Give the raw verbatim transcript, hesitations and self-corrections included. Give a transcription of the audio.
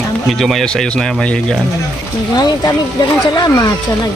Medyo mayos-ayos na yung mahigaan. Naghayan kami daghang salamat sa nag.